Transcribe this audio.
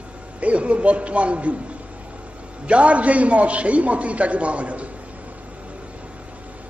এই হলো বর্তমান যুগ। যার যেই মত সেই মতই তাকে পাওয়া যাবে।